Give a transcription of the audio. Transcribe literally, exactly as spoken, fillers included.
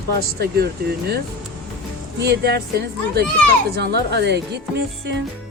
Başta gördüğünüz. Niye derseniz buradaki patlıcanlar araya gitmesin.